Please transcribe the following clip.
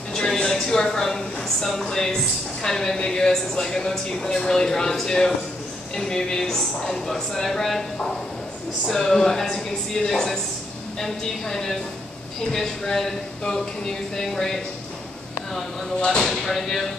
A journey like to or from some place, kind of ambiguous, is like a motif that I'm really drawn to in movies and books that I've read. So as you can see, there's this empty kind of pinkish red boat canoe thing right on the left in front of you.